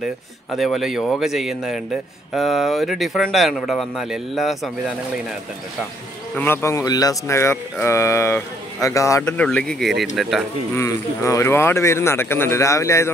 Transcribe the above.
അതേപോലെ യോഗ ചെയ്യുന്നുണ്ട്. ഒരു ഡിഫറെന്റാണ് ഇവിടെ വന്നാൽ. എല്ലാ സംവിധാനങ്ങളും ഇതിനകത്തുണ്ട് കേട്ടോ. നമ്മളപ്പം ഉല്ലാസ് നഗർ ആ ഗാർഡന്റെ ഉള്ളിലേക്ക് കയറിയിട്ടുണ്ട് കേട്ടോ. ഒരുപാട് പേര് നടക്കുന്നുണ്ട്. രാവിലെ ആയതുകൊണ്ട്.